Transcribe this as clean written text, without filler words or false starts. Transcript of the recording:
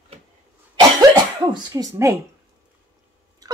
Oh, excuse me.